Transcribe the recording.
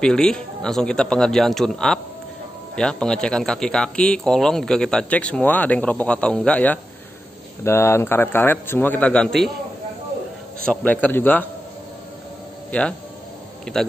Pilih, langsung kita pengerjaan tune up ya, pengecekan kaki-kaki, kolong juga kita cek semua, ada yang keropok atau enggak ya. Dan karet-karet semua kita ganti, shock breaker juga ya kita.